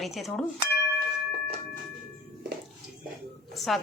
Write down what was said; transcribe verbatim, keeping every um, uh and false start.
રીતે થોડું. સ્વાદ.